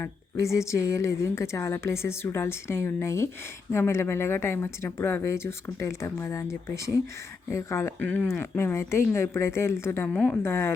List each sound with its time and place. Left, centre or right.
0.5 s a woman's voice: left
7.5 s speech: left
8.0 s speech: left
8.4 s a woman's voice: left
10.1 s speech: left
10.4 s a woman's voice: left